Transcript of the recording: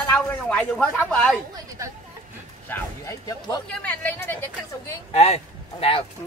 Đâu ra ngoài dùng hết sống rồi. Xào như ấy chất bớt. Với mấy anh Ly nó đang chỉnh cân sầu riêng. Ê, ông Đào.